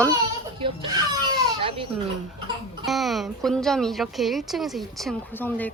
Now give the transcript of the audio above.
귀엽죠? 네, 본점이 이렇게 1층에서 2층 구성되어.